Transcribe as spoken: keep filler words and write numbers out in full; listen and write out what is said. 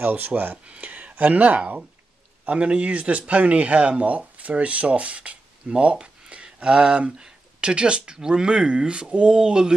Elsewhere. And now I'm going to use this pony hair mop, very soft mop, um, to just remove all the